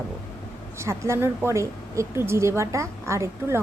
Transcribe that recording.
সাতলানোর পরে একটু জিরে বাটা আর একটু।